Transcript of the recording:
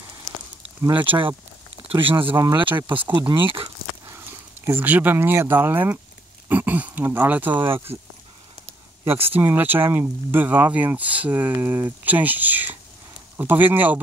Mleczaja, który się nazywa mleczaj paskudnik. Jest grzybem niejadalnym, ale to jak z tymi mleczajami bywa, więc część odpowiednia